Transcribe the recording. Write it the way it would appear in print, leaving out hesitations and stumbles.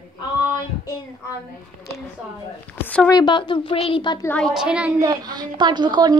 I'm inside. Sorry about the really bad lighting and the bad recording.